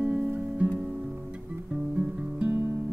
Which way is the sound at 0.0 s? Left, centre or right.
Centre.